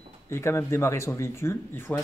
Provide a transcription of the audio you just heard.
Et quand même démarrer son véhicule, il faut un